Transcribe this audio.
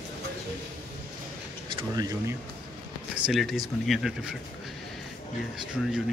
Student union facilities बनी है different. ये स्टूडेंट यूनियन।